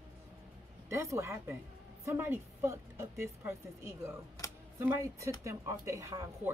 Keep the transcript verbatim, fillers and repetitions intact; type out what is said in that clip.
That's what happened. Somebody fucked up this person's ego. Somebody took them off their high horse.